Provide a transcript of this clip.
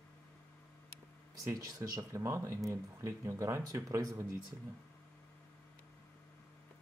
Все часы Jafliman имеют двухлетнюю гарантию производителя.